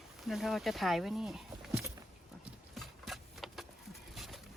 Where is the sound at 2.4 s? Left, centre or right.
Centre.